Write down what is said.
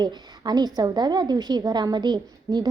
आणि 14व्या दिवशी घरामध्ये निधन.